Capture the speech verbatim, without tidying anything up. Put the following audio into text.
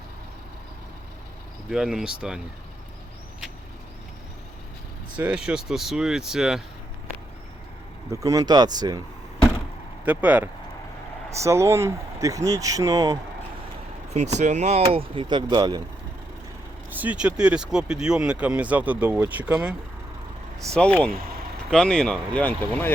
В ідеальному стані. Це що стосується документації. Тепер салон, технічно, функціонал і так далі. Всі чотири склопідйомниками з автодоводчиками. Салон, тканина, гляньте, вона.